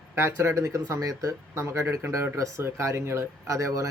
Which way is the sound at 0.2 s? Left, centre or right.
Right.